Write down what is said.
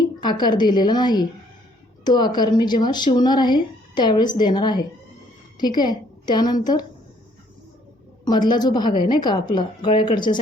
आकार दिलेला नाही, तो आकार मी जेव्हा शिवणार आहे त्यावेळेस देणार आहे. ठीक आहे. त्यानंतर मधला जो भाग आहे नाही का आपला गळ्याकडच्या.